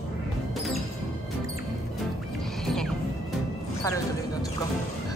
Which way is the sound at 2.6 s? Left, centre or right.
Centre.